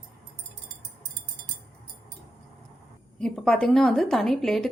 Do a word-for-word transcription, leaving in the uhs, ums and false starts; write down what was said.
இப்போ பார்த்திங்கன்னா வந்து தனி பிளேட்டுக்கு.